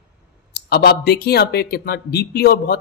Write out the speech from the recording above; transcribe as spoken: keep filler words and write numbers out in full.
अब आप देखिए यहाँ पे कितना डीपली और बहुत।